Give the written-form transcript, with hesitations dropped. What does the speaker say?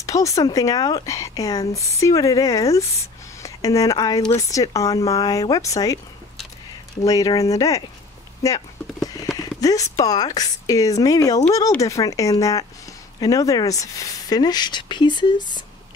Pull something out and see what it is, and then I list it on my website later in the day. Now, this box is maybe a little different in that I know there is finished pieces.